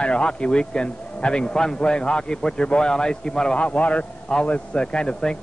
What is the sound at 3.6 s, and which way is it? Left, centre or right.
A man's voice, left.